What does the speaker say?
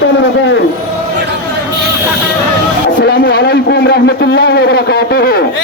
আসসালামু আলাইকুম রহমতুল্লাহ বারাকাতুহু।